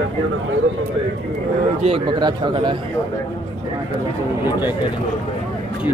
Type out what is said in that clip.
ये एक बकरा अच्छा खड़ा है माशाअल्लाह से, ये चेक करें।